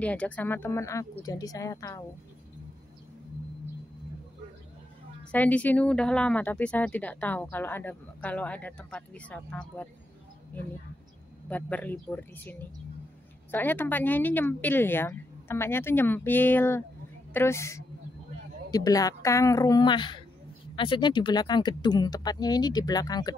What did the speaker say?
Diajak sama teman aku, jadi saya tahu. Saya di sini udah lama, tapi saya tidak tahu kalau ada tempat wisata buat ini, buat berlibur di sini. Soalnya tempatnya ini nyempil ya, tempatnya tuh nyempil, terus di belakang rumah, maksudnya di belakang gedung, tepatnya ini di belakang gedung.